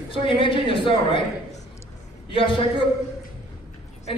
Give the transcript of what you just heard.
So imagine yourself, right? You are shackled. And